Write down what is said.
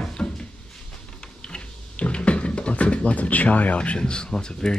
Lots of chai options. Lots of very